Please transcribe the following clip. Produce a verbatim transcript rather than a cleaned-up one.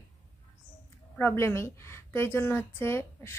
প্রবলেমই। তো এই জন্য হচ্ছে।